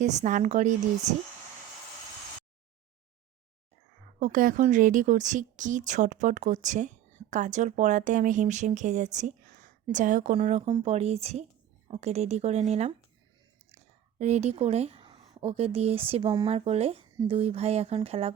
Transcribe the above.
স্নান করিয়ে দিয়েছি। ওকে এখন রেডি করছি, কি ছটপট করছে। কাজল পরাতে আমি হিমশিম খেয়ে যাচ্ছি। যাই হোক, কোনো রকম পরিয়েছি, ওকে রেডি করে নিলাম। রেডি করে ওকে দিয়ে এসেছি বম্মার কোলে। দুই ভাই এখন খেলা।